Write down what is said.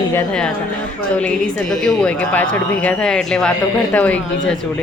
ભેગા થયા હતા. તો લેડીઝને તો કેવું હોય કે પાછળ ભેગા થયા એટલે વાતો કરતા હોય એકબીજા જોડે.